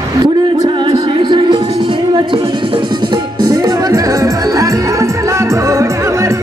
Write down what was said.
पुण्याच्या शेजारी देवाची. देव मल्हारी बसला घोड्यावरी.